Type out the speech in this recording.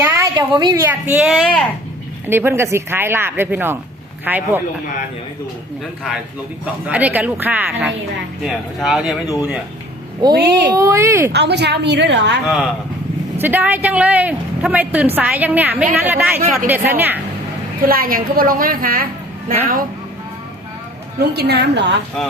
ยายเจ้าบ่มีเวียกติ อันนี้เพิ่นก็สิขายลาบเลยพี่น้อง ขายพวก ไม่ลงมาเนี่ยไม่ดูนั่นถ่ายลง TikTok ได้ อันนี้ก็ลูกค้า อะไร ค่ะ อีกล่ะ เนี่ยเมื่อเช้าเนี่ยไม่ดูเนี่ย โอ้ย เอาเมื่อเช้ามีด้วยเหรอ อ่า เสียดายจังเลยทำไมตื่นสายยังเนี่ย ไม่งั้นละได้ช็อตเด็ดแล้วเนี่ย ธุระหยังคือบ่ลงมาคะหนาวลุงกินน้ำเหรอ อ่า